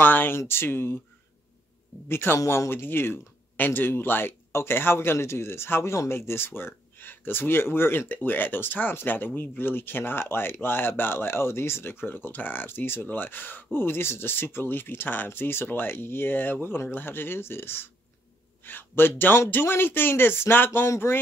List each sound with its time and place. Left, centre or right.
0.0 s speech: left
2.0 s speech: left